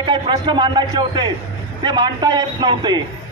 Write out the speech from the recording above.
काही प्रश्न मांडायचे होते ते मांडता येत नव्हते.